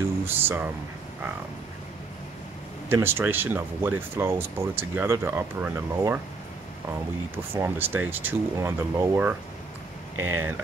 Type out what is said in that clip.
Do some demonstration of what it flows bolted together, the upper and the lower. We performed the stage 2 on the lower and a